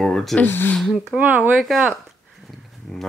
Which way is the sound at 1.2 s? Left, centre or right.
Right.